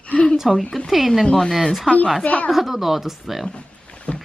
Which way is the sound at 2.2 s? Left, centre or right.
Left.